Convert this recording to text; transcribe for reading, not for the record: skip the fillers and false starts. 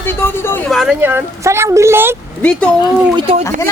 Dito, dito, iwanan yan. Saan ang bilik? Dito, oh, ito.